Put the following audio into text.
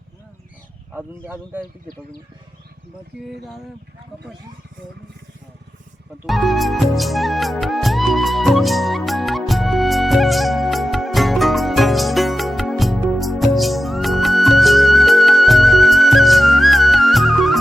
अजून काय पीक घेता तुम्ही? बाकी दादा कपाशी, सोयाबीन. पण तू.